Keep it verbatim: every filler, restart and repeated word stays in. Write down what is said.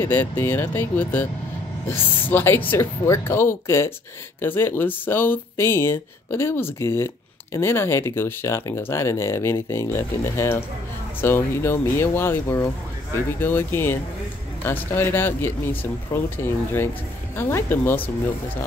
That thin, I think with the, the slicer for cold cuts, because it was so thin, but it was good. And then I had to go shopping because I didn't have anything left in the house. So, you know, me and Wally World, here we go again. I started out getting me some protein drinks. I like the muscle milk because I